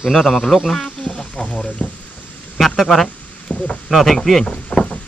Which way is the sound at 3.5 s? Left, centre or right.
Left.